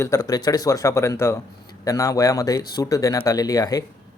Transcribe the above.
तर 43 वर्षापर्यंत त्यांना वयामध्ये सूट देण्यात आलेली आहे.